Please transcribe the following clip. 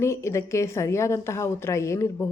ಇದಕ್ಕೆ ಸರಿಯಾದಂತಹ ಉತ್ತರ ಏನಿರಬಹುದು?